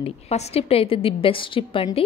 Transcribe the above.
First tip అయితే the best tip అండి.